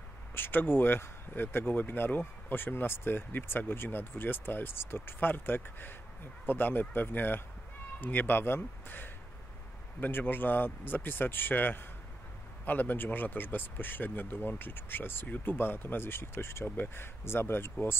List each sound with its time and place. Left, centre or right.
0.3 s speech: left